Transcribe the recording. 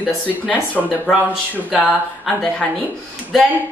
The sweetness from the brown sugar and the honey. Then